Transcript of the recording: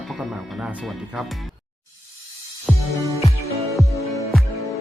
พบกันใหม่โอกาสหน้าสวัสดีครับ